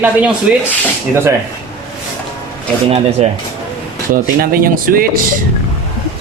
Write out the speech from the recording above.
Natin yung switch. Dito, sir. So, tingnan natin, sir. So, tingnan natin yung switch.